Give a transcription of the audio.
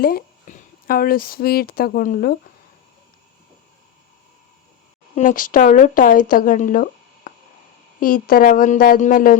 ಅವಳು sweet ತಗೊಂಡ್ಲು. Next ಅವಳು toy ತಗೊಂಡ್ಲು. ಈ ಥರ ಒಂದಾದ್ಮೇಲೆ.